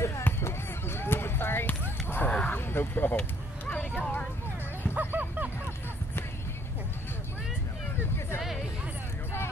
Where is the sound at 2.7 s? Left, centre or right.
Left; by 4.3 s centre.